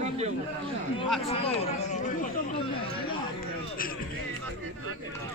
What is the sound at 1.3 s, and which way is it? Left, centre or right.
Speech, centre.